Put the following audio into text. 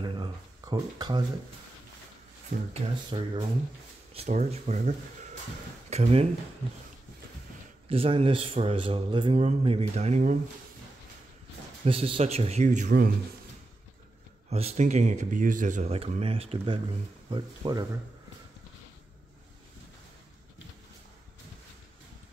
And a coat closet for your guests or your own storage, whatever. Come in. Design this for as a living room, maybe dining room. This is such a huge room. I was thinking it could be used as a master bedroom, but whatever.